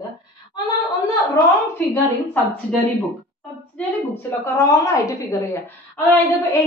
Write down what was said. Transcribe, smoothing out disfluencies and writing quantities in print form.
ഒന്ന് wrong figure in subsidiary book. Subsidiary ബുക്സിലൊക്കെ wrong ആയിട്ട് figure ചെയ്യുക. അതായത് ഇപ്പോൾ